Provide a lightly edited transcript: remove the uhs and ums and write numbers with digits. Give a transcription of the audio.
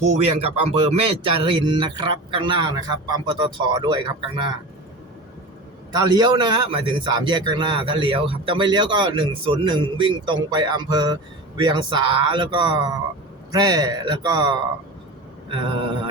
ภูเวียงกับอำเภอแม่จรินนะครับข้างหน้านะครับปั๊มปตทด้วยครับข้างหน้า ถ้าเลี้ยวนะฮะหมายถึงสามแยกข้างหน้า ถ้าเลี้ยวครับถ้าไม่เลี้ยวก็101วิ่งตรงไปอำเภอเวียงสาแล้วก็ แพร่แล้วก็